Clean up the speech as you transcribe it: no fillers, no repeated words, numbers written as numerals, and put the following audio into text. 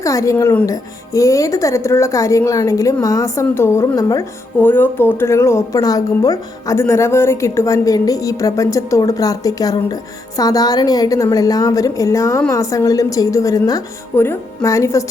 കാര്യങ്ങളുണ്ട്. ഏത് തരത്തിലുള്ള കാര്യങ്ങളാണെങ്കിലും മാസം തോറും നമ്മൾ ഓരോ പോർട്ടലുകൾ ഓപ്പൺ ആകുമ്പോൾ അത് നിറവേറി കിട്ടുവാൻ വേണ്ടി ഈ പ്രപഞ്ചത്തോട് പ്രാർത്ഥിക്കാറുണ്ട്. സാധാരണയായിട്ട് നമ്മളെല്ലാവരും എല്ലാ മാസങ്ങളിലും ചെയ്തു വരുന്ന ഒരു മാനിഫെസ്റ്റേഷൻ.